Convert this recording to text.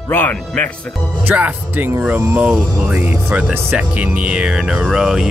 Ron Mexico. Drafting remotely for the second year in a row.